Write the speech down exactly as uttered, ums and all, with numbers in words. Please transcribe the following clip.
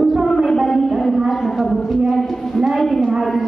Upang maibalik ang lahat ng kabutihan na ibinahagi.